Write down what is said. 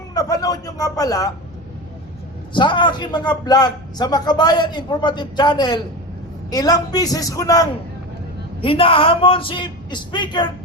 Napanood nyo nga pala sa aking mga vlog sa Makabayan Informative Channel, ilang bisis ko nang hinahamon si Speaker.